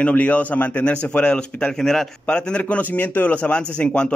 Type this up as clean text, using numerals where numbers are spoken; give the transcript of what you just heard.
Obligados a mantenerse fuera del Hospital General para tener conocimiento de los avances en cuanto